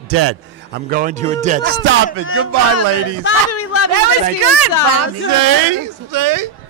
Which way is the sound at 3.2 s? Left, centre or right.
Left.